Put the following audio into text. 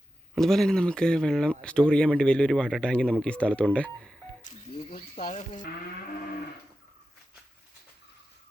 അതുപോലെ തന്നെ നമുക്ക് വെള്ളം സ്റ്റോർ ചെയ്യാൻ വേണ്ടി വലിയൊരു വാട്ടർ ടാങ്ക് നമുക്ക് ഈ സ്ഥലത്തുണ്ട്.